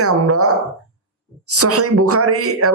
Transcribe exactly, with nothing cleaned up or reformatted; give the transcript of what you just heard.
আমরা সহিহ বুখারী।